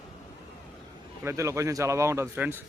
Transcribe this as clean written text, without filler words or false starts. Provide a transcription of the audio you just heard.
ఇక్కడైతే లొకేషన్ చాలా బాగుంటుంది ఫ్రెండ్స్.